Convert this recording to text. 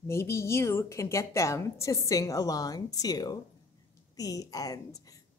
Maybe you can get them to sing along too. The end.